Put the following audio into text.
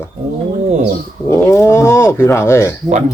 โอ้ โอ้ พี่น้องเอ้ย ฝัน